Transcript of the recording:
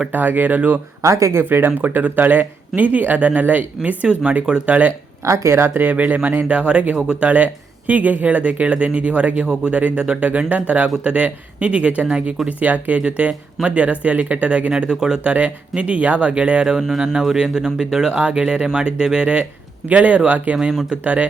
ಪಟ್ಟ ಹಾಗೆ ಇರಲು ಆಕೆಗೆ ಫ್ರೀಡಮ್ ಕೊಟ್ಟಿರುತ್ತಾಳೆ. ನಿಧಿ ಅದನ್ನೆಲ್ಲ ಮಿಸ್ಯೂಸ್ ಮಾಡಿಕೊಳ್ಳುತ್ತಾಳೆ. ಆಕೆ ರಾತ್ರಿಯ ವೇಳೆ ಮನೆಯಿಂದ ಹೊರಗೆ ಹೋಗುತ್ತಾಳೆ. ಹೀಗೆ ಹೇಳದೆ ಕೇಳದೆ ನಿಧಿ ಹೊರಗೆ ಹೋಗುವುದರಿಂದ ದೊಡ್ಡ ಗಂಡಾಂತರ ಆಗುತ್ತದೆ. ನಿಧಿಗೆ ಚೆನ್ನಾಗಿ ಕುಡಿಸಿ ಆಕೆಯ ಜೊತೆ ಮಧ್ಯ ರಸ್ತೆಯಲ್ಲಿ ಕೆಟ್ಟದಾಗಿ ನಡೆದುಕೊಳ್ಳುತ್ತಾರೆ. ನಿಧಿ ಯಾವ ಗೆಳೆಯರನ್ನು ನನ್ನವರು ಎಂದು ನಂಬಿದ್ದಳೋ ಆ ಗೆಳೆಯರೇ ಮಾಡಿದ್ದೇ ಬೇರೆ. ಗೆಳೆಯರು ಆಕೆಯ ಮೈ ಮುಟ್ಟುತ್ತಾರೆ.